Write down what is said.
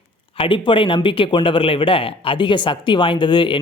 அடிப்படை நம்பிக்கை கொண்டவர்களை விட அதிக சக்தி வாய்ந்தது.